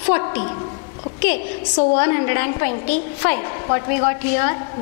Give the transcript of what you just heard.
40. Okay, so 125. What we got here?